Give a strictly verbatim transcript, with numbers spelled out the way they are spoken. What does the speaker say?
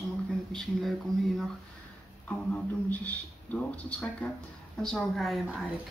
Sommigen vinden het misschien leuk om hier nog allemaal bloemetjes door te trekken. En zo ga je hem eigenlijk.